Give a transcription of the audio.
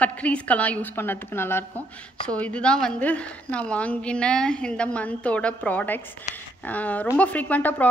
Cut க்ரீஸ்க்கெல்லாம் use பண்ணதுக்கு நல்லாயிருக்கும். So இதுதான் வந்து நான் வாங்கின இந்த மந்தோட ப்ராடக்ட்ஸ். ரொம்ப ஃப்ரீக்வெண்ட்டாக.